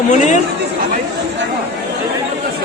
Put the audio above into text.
মনির।